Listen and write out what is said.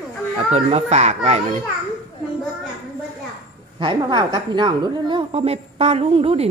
เอาเพิ่นมาฝากไว้มื้อนี้ มันเบิดแล้ว มันเบิดแล้ว ไผมาเว้ากับพี่น้องดูเร็วๆ พ่อแม่ป้าลุงดูดิ